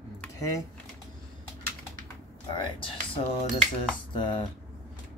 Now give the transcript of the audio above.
Okay. Alright, so this is the